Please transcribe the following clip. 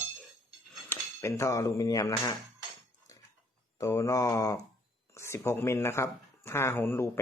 เป็นท่ออลูมิเนียมนะฮะ ตัวนอก 16 มิลนะครับ 5 หุนรู